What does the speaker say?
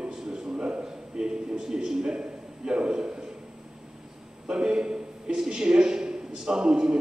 Bir süre sonra heyeti temsiliye içinde yer alacaktır. Tabii Eskişehir, İstanbul hükümeti.